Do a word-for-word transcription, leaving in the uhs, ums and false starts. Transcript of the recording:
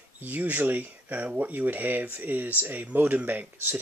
Usually uh, what you would have is a modem bank sitting.